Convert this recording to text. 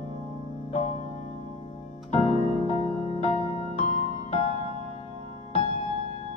(no speech)